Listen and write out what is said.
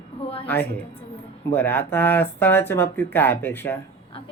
हो, आहे. आहे. स्वतःचं घर आहे. बरं, आता स्थळाच्या बाबतीत काय अपेक्षा?